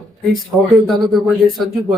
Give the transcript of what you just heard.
ही सावखेड तालुक्यामध्ये संजू.